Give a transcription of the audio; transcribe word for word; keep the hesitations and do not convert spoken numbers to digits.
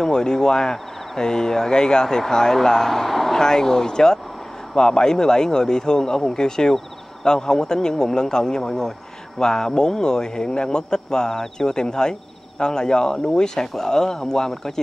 Số mười đi qua thì gây ra thiệt hại là hai người chết và bảy mươi bảy người bị thương ở vùng Kyushu. Đâu không có tính những vùng lân cận nha mọi người. Và bốn người hiện đang mất tích và chưa tìm thấy. Đó là do núi sạt lở hôm qua mình có chia.